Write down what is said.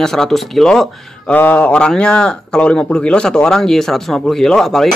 100 kilo, orangnya kalau 50 kilo satu orang jadi 150 kilo, apalagi.